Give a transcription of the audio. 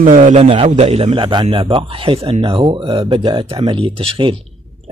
لنا عودة إلى ملعب عنابة، حيث أنه بدأت عملية تشغيل.